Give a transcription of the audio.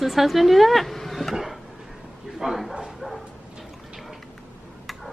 Does husband do that? You're fine.